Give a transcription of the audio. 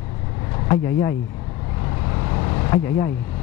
Ay ay ay. Ay ay ay.